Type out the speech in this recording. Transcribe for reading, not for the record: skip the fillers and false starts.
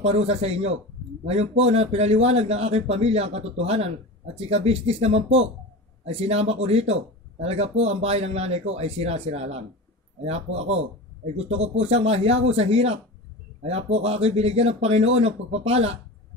Parusa sa inyo. Ngayon po na pinaliwanag ng aking pamilya ang katotohanan at si Kabisnes naman po ay sinama ko rito. Talaga po ang bahay ng nanay ko ay sira-sira lang. Kaya po ako ay gusto ko po siyang mahiyango sa hirap. Kaya po ako ako'y binigyan ng Panginoon ng pagpapala.